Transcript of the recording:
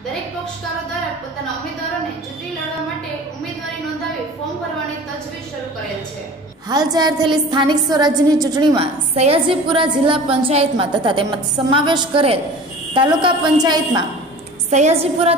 દરેક પક્ષકારો દ્વારા પોતાના ઉમેદવારોને ચૂંટણી લડવા માટે ઉમેદવારી નોંધાવી ફોર્મ ભરવાની તજવીજ શરૂ કરેલ છે. હાલ જાહેર થયેલી સ્થાનિક સ્વરાજ્યની ચૂંટણીમાં સયાજીપુરા જિલ્લા પંચાયતમાં તથા તેમાં સમાવેશ કરેલ તાલુકા પંચાયતમાં સયાજીપુરા.